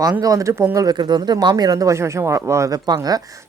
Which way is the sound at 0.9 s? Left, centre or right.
Right.